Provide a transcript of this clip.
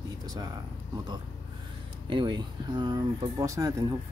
Dito sa motor. Anyway, pagbukas natin, hopefully.